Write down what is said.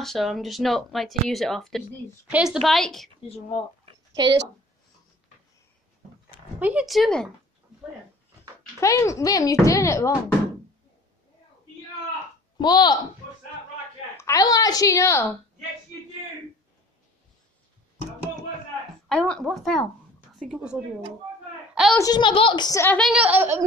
So I'm just not like to use it often. Here's the bike. These are hot. Okay, this. What are you doing? Playing, Liam, you're doing it wrong. Yeah. What? What's that racket? I don't actually know. Yes, you do. And what was that? I want what fell? I think it was audio. Oh, it's just my box. I think.